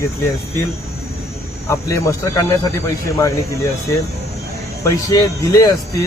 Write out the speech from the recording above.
घेतले असतील, आपले मस्टर काढण्यासाठी पैसे मागणी केली असेल, पैसे दिले असतील.